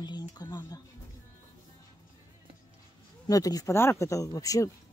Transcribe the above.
Маленько надо. Но это не в подарок, это вообще.